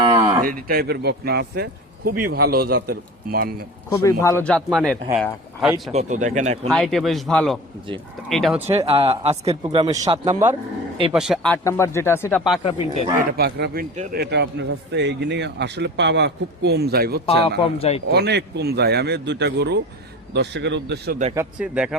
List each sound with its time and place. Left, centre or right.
0.0 s a sound: right
0.4 s speech: right
4.0 s speech: centre
5.9 s speech: right
6.7 s speech: centre
8.8 s speech: right
11.1 s speech: centre
12.6 s speech: left
13.1 s speech: right
14.2 s a man's voice: right
17.2 s speech: left
18.1 s a man's voice: right
21.3 s speech: centre